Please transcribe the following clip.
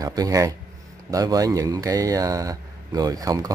Hợp thứ hai, đối với những cái người không có.